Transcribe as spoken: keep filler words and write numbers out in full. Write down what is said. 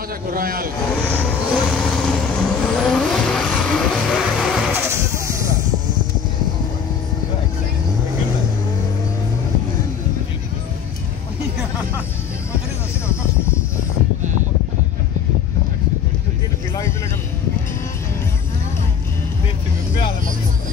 Vasakul rajal.